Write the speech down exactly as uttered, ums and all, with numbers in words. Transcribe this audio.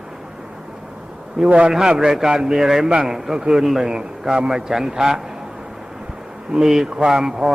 นิวรณ์ห้ารายการมีอะไรบ้างก็คือหนึ่งกามฉันทะ มีความพอ